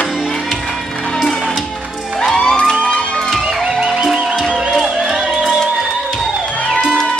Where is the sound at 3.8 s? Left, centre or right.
Right.